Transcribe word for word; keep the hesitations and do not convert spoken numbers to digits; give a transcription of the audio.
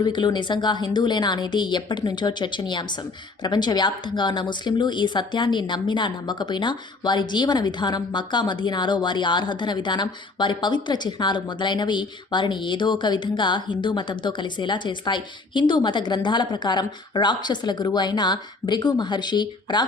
పూర్వీకులు నిజంగా హిందువులేనా అనేది ఎప్పటి నుంచో చర్చనీయాంశం. ప్రపంచవ్యాప్తంగా ఉన్న ముస్లింలు ఈ సత్యాన్ని నమ్మినా నమ్మకపోయినా వారి జీవన విధానం, మక్కా మదీనాలో వారి ఆరాధన విధానం, వారి పవిత్ర చిహ్నాలు మొదలైనవి వారిని ఏదో ఒక విధంగా హిందూ మతంతో కలిసేలా చేస్తాయి. హిందూ మత గ్రంథాల ప్రకారం రాక్షసుల గురువు అయిన భృగు మహర్షి.